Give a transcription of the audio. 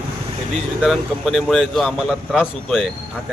हे वीज वितरण कंपनीमुळे जो आम्हाला त्रास होतोय हा.